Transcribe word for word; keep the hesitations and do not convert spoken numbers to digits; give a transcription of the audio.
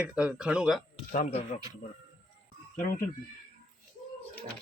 खणू का? थांब थांब, दाखवतो बरं. चल उचल तू.